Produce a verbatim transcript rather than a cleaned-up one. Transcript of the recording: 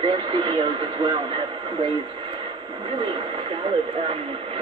Their C E Os as well have raised really valid um,